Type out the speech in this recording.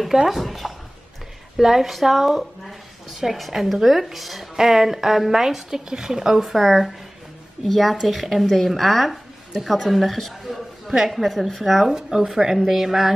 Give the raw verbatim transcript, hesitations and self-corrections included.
Lifestyle, seks en drugs. En uh, mijn stukje ging over ja tegen M D M A. Ik had een gesprek met een vrouw over M D M A.